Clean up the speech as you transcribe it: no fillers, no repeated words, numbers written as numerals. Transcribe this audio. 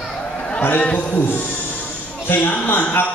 Paling bagus. Sè nyaman.